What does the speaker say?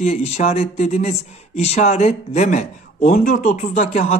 Diye işaretlediniz. İşaretleme. 14.30'daki